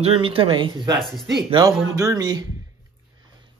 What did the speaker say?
Dormir também. Vocês vão assistir? Não, vamos dormir.